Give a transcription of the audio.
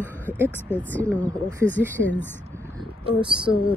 Experts, or physicians also.